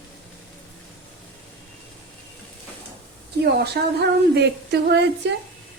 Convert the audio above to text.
কি অসাধারণ দেখতে হয়েছে।